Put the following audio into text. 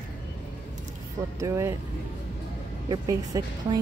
Flip through it. Your basic plain.